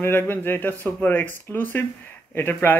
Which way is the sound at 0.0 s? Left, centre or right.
Left.